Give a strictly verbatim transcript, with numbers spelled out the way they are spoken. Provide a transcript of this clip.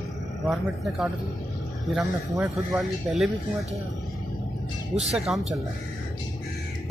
Government ने काट दिए, फिर हमने कुएं खुदवा लिए, पहले भी कुएं थे, उससे काम चल रहा है।